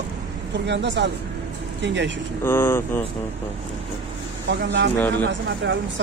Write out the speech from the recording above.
Turganda sal kengayishi uchun. Qolganlarining hammasi materiali.